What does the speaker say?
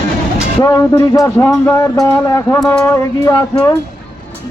চৌধুরী সঞ্জয়ের দল এখনো এগিয়ে আছে।